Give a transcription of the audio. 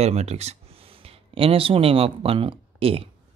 Matrix. એને શું name આપવાનું? એ.